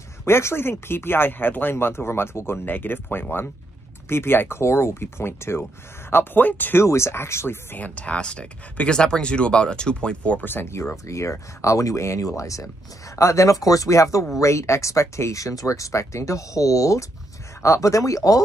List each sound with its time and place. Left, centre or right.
0.2 s speech: left
6.8 s speech: left
7.7 s speech: centre
10.4 s speech: left